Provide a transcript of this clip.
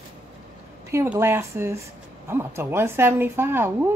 Pair of glasses. I'm up to 175. Woo.